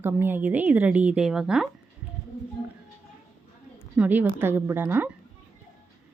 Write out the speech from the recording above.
ಕಮ್ಮಿ ಆಗಿದೆ. ಇದು ರೆಡಿ ಇದೆ ಇವಾಗ. ನೋಡಿ, ಇವಾಗ ತೆಗೆದುಬಿಡೋಣ.